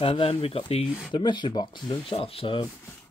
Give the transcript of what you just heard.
And then we got the mystery boxes themselves. So